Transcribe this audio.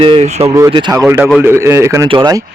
সব রয়েছে ছাগল টাগল এখানে চড়াই।